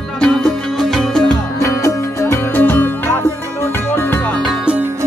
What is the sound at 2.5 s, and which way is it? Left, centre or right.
Music, left.